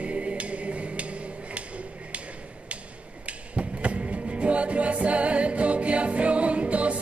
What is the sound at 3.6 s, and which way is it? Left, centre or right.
Music, right.